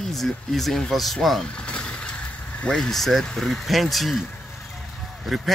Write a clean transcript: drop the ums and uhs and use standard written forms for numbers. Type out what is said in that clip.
Is in verse 1, where he said, "Repent ye, repent."